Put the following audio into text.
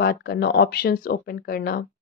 बात करना, options open करना।